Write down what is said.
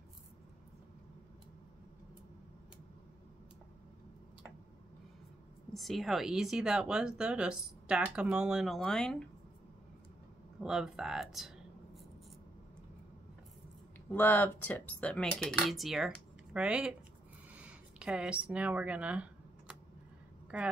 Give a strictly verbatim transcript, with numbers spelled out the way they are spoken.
See how easy that was though to stack them all in a line? Love that. Love tips that make it easier, right? Okay, so now we're gonna grab